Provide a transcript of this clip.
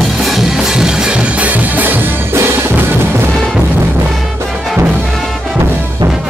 (no speech)